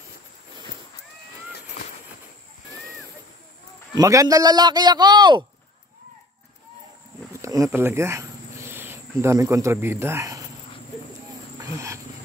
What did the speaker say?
Magandang lalaki ako! Putang na talaga. Ang daming kontrabida.